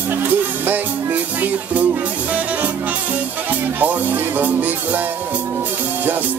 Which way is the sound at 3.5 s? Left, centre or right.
Right.